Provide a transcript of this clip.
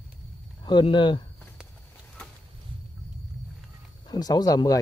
Hơn 6 giờ 10.